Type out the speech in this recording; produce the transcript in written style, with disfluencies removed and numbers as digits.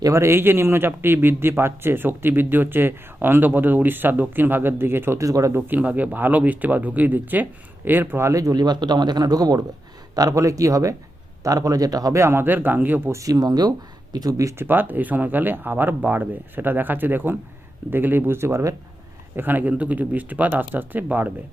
এবারে এই যে নিম্নচাপটি বৃদ্ধি পাচ্ছে, শক্তি বৃদ্ধি হচ্ছে অন্ধ্রপ্রদেশ, উড়িষ্যার দক্ষিণ ভাগের দিকে, ছত্তিশগড়ের দক্ষিণ ভাগে ভালো বৃষ্টিপাত ঢুকিয়ে দিচ্ছে। এর ফলে জলীয়বাষ্প তো আমাদের এখানে ঢুকে পড়বে। তার ফলে কি হবে? তার ফলে যেটা হবে, আমাদের গাঙ্গেয় পশ্চিমবঙ্গেও কিছু বৃষ্টিপাত এই সময়কালে আবার বাড়বে। সেটা দেখাচ্ছে, দেখুন, দেখলেই বুঝতে পারবেন। এখানে কিন্তু কিছু বৃষ্টিপাত আস্তে আস্তে বাড়বে।